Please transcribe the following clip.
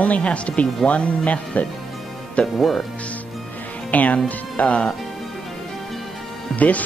Only has to be one method that works. And this